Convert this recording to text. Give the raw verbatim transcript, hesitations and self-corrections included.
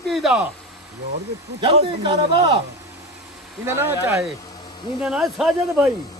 दा जल्दी कर बा। इन्हें ना चाहे। इन्हें ना साजिद भाई।